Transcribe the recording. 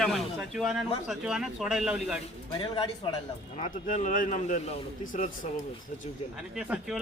सचिवांना आणि उपसचिवांना सोडायला लावली गाडी. भरेल गाडी सोडायला लावली. आणि आता त्यांना राजीनामा द्यायला लावलं, तिसराच सभापती सचिव केला. आणि ते सचिव.